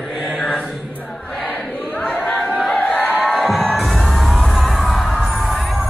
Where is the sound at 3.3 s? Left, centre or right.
Centre.